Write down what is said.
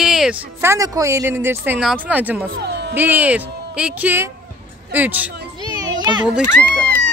Bir. Sen de koy elini dirseğinin altına, acımaz. 1, 2, 3. Ay vallahi çok.